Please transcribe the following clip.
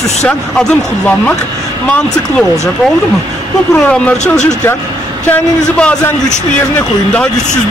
Süssen adım kullanmak mantıklı olacak. Oldu mu? Bu programları çalışırken kendinizi bazen güçlü yerine koyun. Daha güçsüz.